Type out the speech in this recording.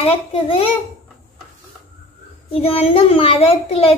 நடக்குது. இது வந்து மரத்துல.